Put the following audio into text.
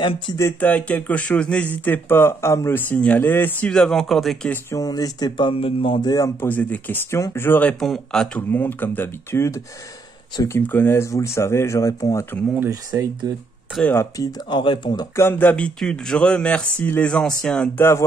Un petit détail, quelque chose, n'hésitez pas à me le signaler. Si vous avez encore des questions, n'hésitez pas à me demander, à me poser des questions. Je réponds à tout le monde comme d'habitude. Ceux qui me connaissent, vous le savez, je réponds à tout le monde et j'essaye de très rapide en répondant. Comme d'habitude, je remercie les anciens d'avoir